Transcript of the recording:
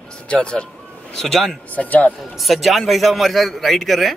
Sajjad sir. Sujan? Sajjad. सज्जान भाई साहब हमारे साथ राइड कर रहे हैं।